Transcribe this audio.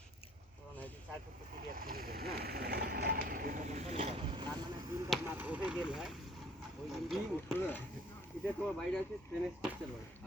কারণ হয়তো 4 ফুট তো ক্লিয়ার থেকে গেল না, ওই পর্যন্ত নিতে হবে। তার মানে বিমটা আপনার উঠে গেল হয় ওই বিমটা। বিম শোনা, এটা তোমার বাইরে আছে, ফ্রেমের স্ট্রাকচার।